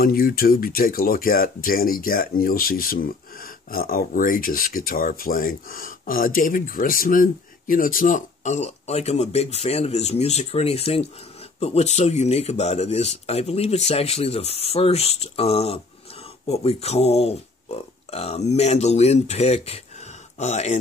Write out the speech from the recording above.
On YouTube, you take a look at Danny Gatton, you'll see some outrageous guitar playing. David Grisman, you know, it's not like I'm a big fan of his music or anything, but what's so unique about it is I believe it's actually the first what we call mandolin pick and